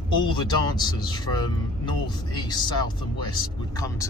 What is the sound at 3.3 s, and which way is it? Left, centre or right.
Speech, centre.